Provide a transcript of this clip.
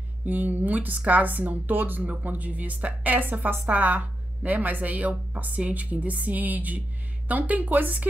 Em muitos casos, se não todos, no meu ponto de vista, é se afastar, né? Mas aí é o paciente quem decide. Então tem coisas que